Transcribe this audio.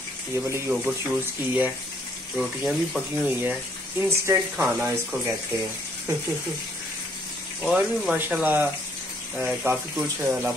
ये वाली yogurt use की है, रोटियां भी पकी हुई हैं, इंस्टेंट खाना इसको कहते हैं। और भी माशाल्लाह काफ़ी कुछ अल्लाह।